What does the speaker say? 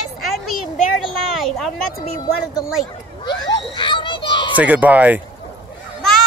I'm being buried alive. I'm about to be one of the lake. Say goodbye. Bye.